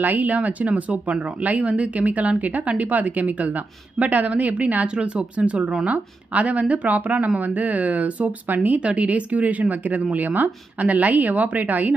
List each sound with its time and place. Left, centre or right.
0.0 s speech: right
4.8 s a woman's voice: right